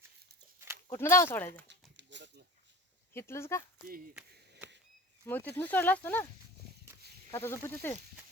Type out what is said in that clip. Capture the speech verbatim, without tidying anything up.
कुठनं दावा सोडायचं? इथलंच का? मग तिथनं सोडलं असतं ना का? तुझं तिथे.